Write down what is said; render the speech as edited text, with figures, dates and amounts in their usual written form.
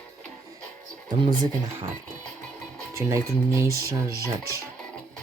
To muzykę na hard. Czyli najtrudniejsza rzecz.